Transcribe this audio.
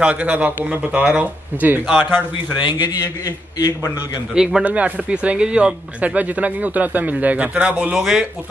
साथ के साथ आपको मैं बता रहा हूँ जी 8-8 पीस रहेंगे जी एक बंडल के अंदर। एक बंडल में 8-8 पीस रहेंगे जी, और सेट वाइज जितना कहेंगे उतना उतना मिल जाएगा। जितना बोलोगे उतना।